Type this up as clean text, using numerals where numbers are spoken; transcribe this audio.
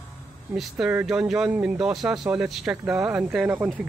Mr. John John Mendoza. So let's check the antenna configuration.